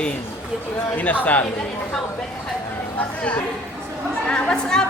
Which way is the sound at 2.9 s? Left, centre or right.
Left.